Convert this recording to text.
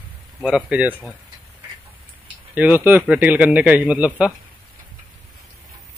बर्फ़ के जैसा। ठीक है दोस्तों, प्रैक्टिकल करने का यही मतलब था।